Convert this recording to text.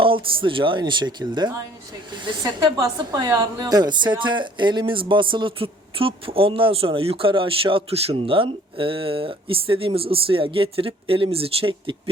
Alt ısıtıcı aynı şekilde. Aynı şekilde sete basıp ayarlıyorsunuz. Evet, sete elimiz basılı tutup ondan sonra yukarı aşağı tuşundan istediğimiz ısıya getirip elimizi çektik.